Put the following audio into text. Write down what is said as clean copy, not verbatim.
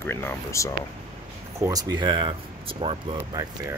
Number. So of course we have spark plug back there.